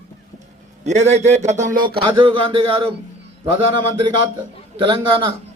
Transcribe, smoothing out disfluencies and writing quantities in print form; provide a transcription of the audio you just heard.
ఏదైతే గతంలో రాజీవ్ గాంధీ గారు ప్రధానమంత్రిగా తెలంగాణ.